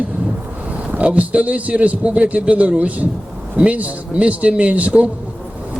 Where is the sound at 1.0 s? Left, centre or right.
Right.